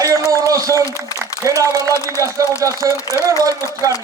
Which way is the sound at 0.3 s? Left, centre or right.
Right.